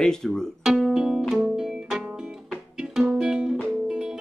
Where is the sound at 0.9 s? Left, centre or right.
Centre.